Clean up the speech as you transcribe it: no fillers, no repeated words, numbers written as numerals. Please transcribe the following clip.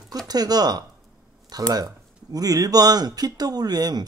끝에가 달라요. 우리 일반 PWM